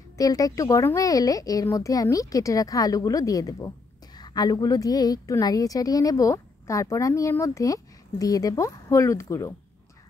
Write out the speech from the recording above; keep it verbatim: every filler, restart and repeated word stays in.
তেলটা একটু গরম হয়ে এলে এর মধ্যে আমি কেটে রাখা আলুগুলো দিয়ে দেব। আলুগুলো দিয়ে একটু নাড়িয়ে চাড়িয়ে নেব। তারপর আমি এর মধ্যে দিয়ে দেব হলুদ গুঁড়ো।